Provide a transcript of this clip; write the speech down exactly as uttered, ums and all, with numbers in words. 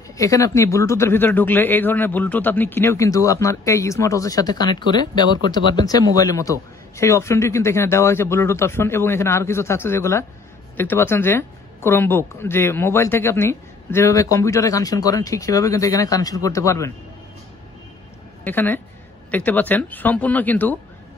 এখানে আপনি ব্লুটুথের ভিতরে ঢুকলে এই ধরনের ব্লুটুথ আপনি কিনেও কিন্তু আপনার এই স্মার্ট ওয়াচের সাথে কানেক্ট করে ব্যবহার করতে পারবেন সে মোবাইলের মতো। সেই অপশনটি কিন্তু এখানে দেওয়া হয়েছে, ব্লুটুথ অপশন। এবং এখানে আর কিছু থাকছে যেগুলা দেখতে পাচ্ছেন যে ক্রোমবুক, যে মোবাইল থেকে আপনি যেভাবে কম্পিউটারে কানেকশন করেন ঠিক সেভাবে কিন্তু এখানে কানেকশন করতে পারবেন। এখানে দেখতে পাচ্ছেন সম্পূর্ণ কিন্তু।